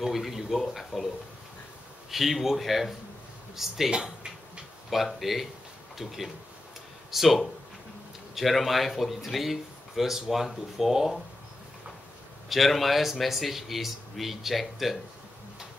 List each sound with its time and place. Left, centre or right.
0.0 s speech: centre
3.9 s speech: centre
4.8 s speech: centre
12.4 s speech: centre